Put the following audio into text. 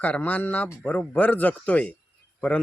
कर्मांना बरोबर जगतोय, परंतु.